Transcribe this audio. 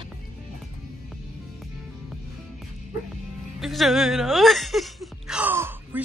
We